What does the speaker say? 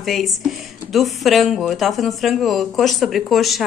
Vez do frango. Eu tava fazendo frango coxa sobre coxa.